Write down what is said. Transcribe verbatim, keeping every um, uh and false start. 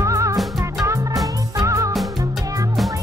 ងតែដំរីដងនឹងផ្ទះមួយ។